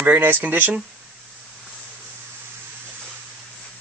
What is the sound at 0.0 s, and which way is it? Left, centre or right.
Speech, right.